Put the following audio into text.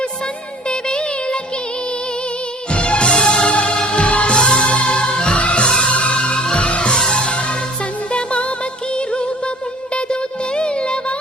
సందె వేళకే. చందమామకి రూపముండదు. తెల్లవా.